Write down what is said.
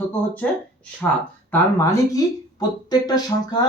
হচ্ছে 7। তার মানে কি প্রত্যেকটা সংখ্যা।